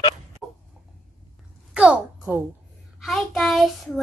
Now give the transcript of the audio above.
Go. Go. Hi guys.